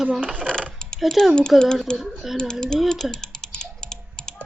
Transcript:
Tamam. Yeter bu kadardır herhalde, yeter.